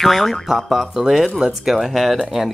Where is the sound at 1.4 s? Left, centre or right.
Centre.